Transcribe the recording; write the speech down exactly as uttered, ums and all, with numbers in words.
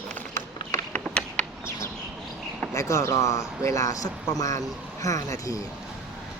ครับ แล้วก็รอเวลาสักประมาณ ห้า นาที